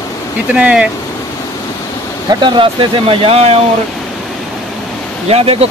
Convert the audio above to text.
इतने कठिन रास्ते से मैं यहाँ आया हूँ और यहाँ देखो।